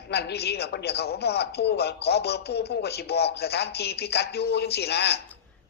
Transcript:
นั่นอีหลีก็เพิ่นอยากเข้ามาฮอดปู่ก็ขอเบอร์ปู่ ปู่ก็สิบอกสถานที่พิกัดอยู่จังซี่นะ